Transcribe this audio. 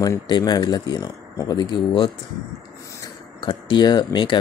ඉක්මනටම ඇවිල්ලා තියෙනවා. මොකද කිව්වොත් කට්ටිය මේක.